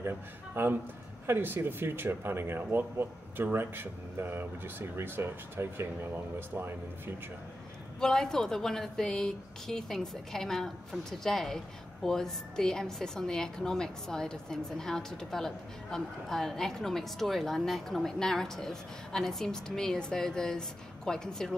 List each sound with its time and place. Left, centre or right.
0.6 s speech: right
8.0 s speech: centre